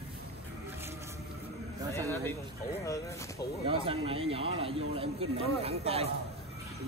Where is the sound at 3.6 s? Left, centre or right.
Centre.